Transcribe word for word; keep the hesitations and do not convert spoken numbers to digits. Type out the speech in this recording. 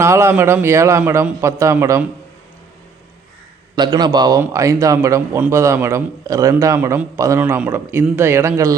நாலாம் இடம், ஏழாம் இடம், பத்தாம் இடம் லக்னபாவம், ஐந்தாம் இடம், ஒன்பதாம் இடம், ரெண்டாம் இடம், பதினொன்றாம் இடம், இந்த இடங்கள்ல.